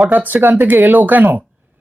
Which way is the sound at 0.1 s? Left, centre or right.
Right.